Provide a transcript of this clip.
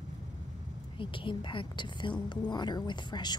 I came back to fill the water with fresh